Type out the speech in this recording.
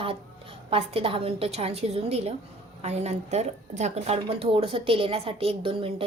5 ते 10 मिनटं छान शिजून दिलं आणि नंतर झाकण काढून पण थोडंसं तेल येण्यासाठी 1-2 मिनटं.